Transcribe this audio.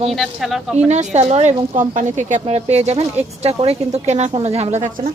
Inner salwar এবং company থেকে আপনারা পেয়ে যাবেন, এক্সট্রা করে কিন্তু কেনার কোনো ঝামেলা থাকছে না।